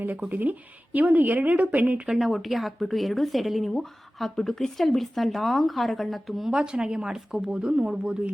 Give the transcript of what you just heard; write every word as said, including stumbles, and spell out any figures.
ಕೊಟ್ಟಿದ್ದೀನಿ. ಈ ಒಂದು ಎರಡೆರಡು ಪೆಂಡೆಂಟ್ಗಳನ್ನ ಒಟ್ಟಿಗೆ ಹಾಕ್ಬಿಟ್ಟು, ಎರಡೂ ಸೈಡಲ್ಲಿ ನೀವು ಹಾಕ್ಬಿಟ್ಟು ಕ್ರಿಸ್ಟಲ್ ಬೀಡ್ಸ್ನ ಲಾಂಗ್ ಹಾರಗಳನ್ನ ತುಂಬ ಚೆನ್ನಾಗಿ ಮಾಡಿಸ್ಕೋಬೋದು. ನೋಡ್ಬೋದು.